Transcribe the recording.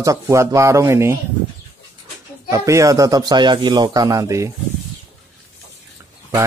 Cocok buat warung ini. Tapi ya tetap saya kilokan nanti.